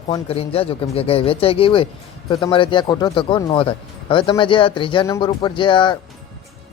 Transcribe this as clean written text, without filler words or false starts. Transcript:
Phone કરીને જાજો, કેમ કે ગાય વેચાઈ ગઈ હોય તો તમારે ત્યાં ખોટો ધક્કો ન થાય. હવે તમે જે આ ત્રીજા નંબર ઉપર જે આ